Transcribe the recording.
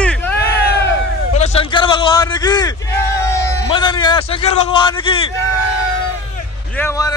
बोलो शंकर भगवान की। मजा नहीं आया शंकर भगवान की। ये हमारे।